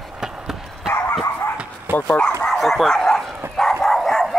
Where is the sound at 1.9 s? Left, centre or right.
Right.